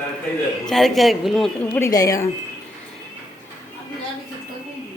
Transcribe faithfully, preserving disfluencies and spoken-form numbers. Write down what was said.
ચારેક ચારેક ભૂલમાં ઉપડી જાય. હા.